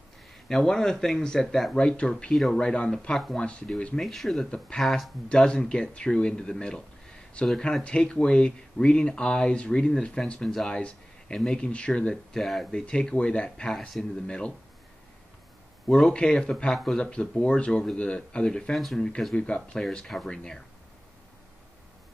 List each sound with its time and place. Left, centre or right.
0.5 s speech: centre
4.0 s speech: centre
5.5 s speech: centre
7.8 s speech: centre
10.4 s speech: centre
10.7 s speech: centre
12.4 s speech: centre
12.8 s speech: centre
13.7 s speech: centre
14.2 s speech: centre
15.9 s speech: centre
16.7 s speech: centre
17.0 s speech: centre